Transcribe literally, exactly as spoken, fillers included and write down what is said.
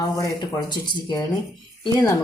കൂടെ ഇട്ട് കുഴച്ച് വെച്ചിരിക്കുകയാണ്. ഇനി നമുക്ക്.